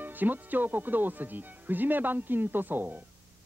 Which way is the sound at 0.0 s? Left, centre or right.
Right.